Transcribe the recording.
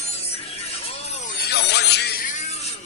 Yapacağım.